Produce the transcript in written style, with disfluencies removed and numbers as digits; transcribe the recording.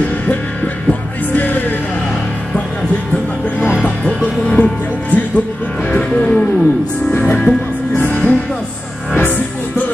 Ele prepara a esquerda, vai ajeitando a canhota, todo mundo quer o título do Country Blues. É duas disputas simultâneas.